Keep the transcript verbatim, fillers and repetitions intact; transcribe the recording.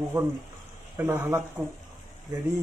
Penahanakku. Jadi.